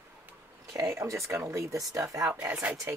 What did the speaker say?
Okay, I'm just going to leave this stuff out as I take.